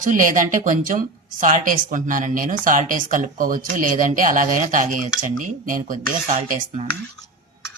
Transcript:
లేదంటే కొంచెం సాల్ట్ వేసుకుంటున్నానండి నేను. సాల్ట్ వేసి కలుపుకోవచ్చు, లేదంటే అలాగైనా తాగేయచ్చండి. నేను కొద్దిగా సాల్ట్ వేస్తున్నాను.